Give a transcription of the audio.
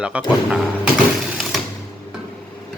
เราก็กดผ่าน